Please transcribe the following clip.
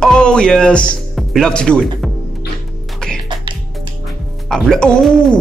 Oh yes, we love to do it. Okay. Oh.